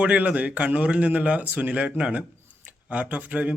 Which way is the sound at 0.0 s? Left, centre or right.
Right.